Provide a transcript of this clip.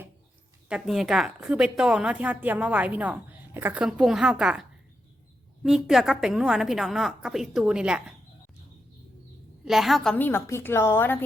จากนี้ก็คือใบตองเนาะที่เฮาเตรียมมาไว้พี่น้อง แล้วก็เครื่องปรุงเฮาก็มีเกลือกับแป้งนัวนะพี่น้องเนาะ กับผักอีตู่นี่แหละ และเฮาก็มีหมากพริกล้อนะพี่